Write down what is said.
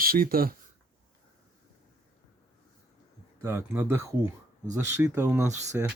Зашита. Так, на даху зашито у нас все.